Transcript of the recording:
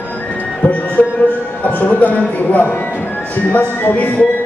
Pues nosotros absolutamente igual, sin más cobijo.